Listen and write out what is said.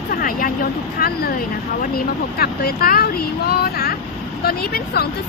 สหายยานยนต์ทุกท่านเลยนะคะ วันนี้มาพบกับ Toyota Revo นะ ตัวนี้เป็น